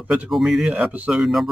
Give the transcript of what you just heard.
Physical Media, episode number